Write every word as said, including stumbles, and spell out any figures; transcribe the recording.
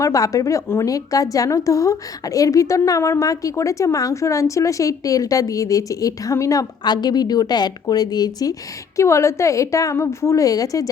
আমার বাপের বাড়ি অনেক কাজ জানো তো। আর এর ভিতর না আমার মা কী করেছে, মাংস রাঁধছিল, সেই তেলটা দিয়ে দিয়েছে। এটা আমি না আগে ভিডিওটা অ্যাড করে দিয়েছি, কি বলো তো, এটা আমার ভুল হয়ে গেছে।